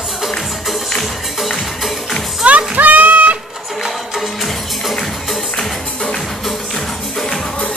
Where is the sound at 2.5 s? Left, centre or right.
Right.